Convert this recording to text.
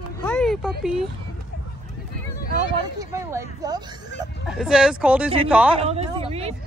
Hi, puppy. I don't want to keep my legs up. Is it as cold as you thought? Can you feel the seaweed?